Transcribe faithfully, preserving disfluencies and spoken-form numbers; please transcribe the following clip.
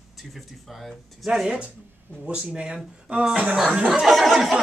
two fifty-five. Is that it? Wussy man. Um,